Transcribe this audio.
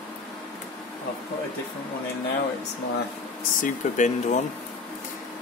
I've got a different one in now, it's my super binned one.